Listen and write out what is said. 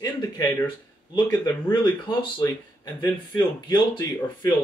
Indicators, look at them really closely, and then feel guilty or feel